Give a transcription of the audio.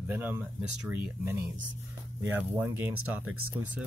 Venom Mystery Minis. We have one GameStop exclusive.